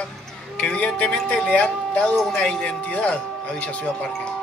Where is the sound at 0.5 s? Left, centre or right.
Left.